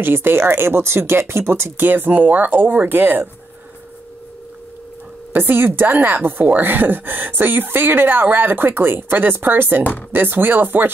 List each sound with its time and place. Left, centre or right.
0.0 s speech: right
5.3 s speech: right